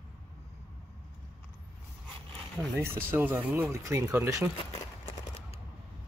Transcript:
Underneath, the sills are in lovely clean condition.